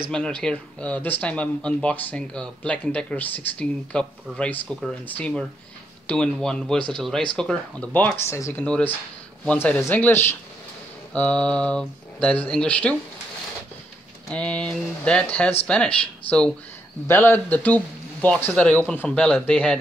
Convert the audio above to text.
Manrat here. This time I'm unboxing a Black & Decker 16 cup rice cooker and steamer, 2-in-1 versatile rice cooker. On the box, as you can notice, one side is English, that is English too, and that has Spanish. So Bella, the two boxes that I opened from Bella, they had